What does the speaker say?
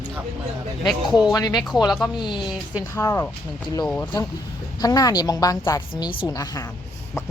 แมคโครมันมีแมคโครแล้วก็มีเซ็นทรัล1 กิโลทั้ง ข้างหน้านี่มองบางจากมีศูนย์อาหารบัก